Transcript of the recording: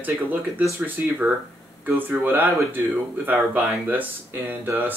Take a look at this receiver, go through what I would do if I were buying this, and